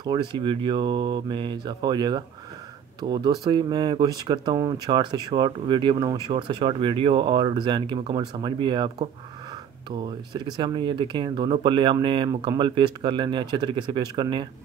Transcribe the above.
थोड़ी सी वीडियो में इजाफ़ा हो जाएगा। तो दोस्तों ये मैं कोशिश करता हूँ शॉर्ट से शॉर्ट वीडियो बनाऊँ, शॉर्ट से शॉर्ट वीडियो, और डिज़ाइन की मुकम्मल समझ भी है आपको। तो इस तरीके से हमने ये देखें दोनों पल्ले हमने मुकम्मल पेस्ट कर लेने हैं, अच्छे तरीके से पेस्ट करने हैं।